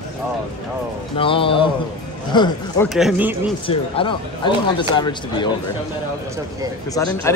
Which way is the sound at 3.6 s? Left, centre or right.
Centre.